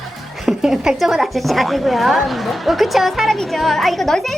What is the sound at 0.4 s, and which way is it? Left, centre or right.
A woman's voice, centre.